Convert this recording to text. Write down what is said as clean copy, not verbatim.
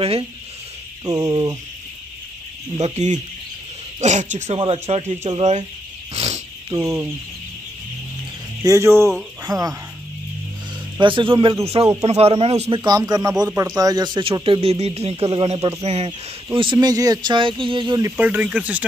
रहे। तो बाकी चिक्स हमारा अच्छा ठीक चल रहा है। तो ये जो हाँ वैसे जो मेरा दूसरा ओपन फार्म है ना, उसमें काम करना बहुत पड़ता है, जैसे छोटे बेबी ड्रिंकर लगाने पड़ते हैं। तो इसमें ये अच्छा है कि ये जो nipple drinker system.